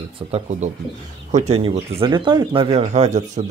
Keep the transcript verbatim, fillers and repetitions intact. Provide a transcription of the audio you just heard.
Так удобно. Хоть они вот и залетают наверх, гадят сюда.